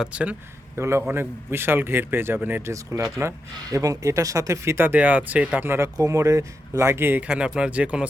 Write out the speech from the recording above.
পাচ্ছেন, এগুলো অনেক বিশাল ঘের পেয়ে যাবেন এই ড্রেসগুলো আপনার। এবং এটার সাথে ফিতা দেয়া আছে, এটা আপনারা কোমরে লাগিয়ে এখানে আপনার যে কোনো।